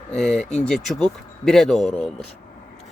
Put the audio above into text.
ince çubuk 1'e doğru olur.